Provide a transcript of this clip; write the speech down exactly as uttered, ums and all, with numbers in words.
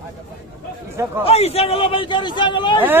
ইসা গেল পাইকার, ইসা গেল।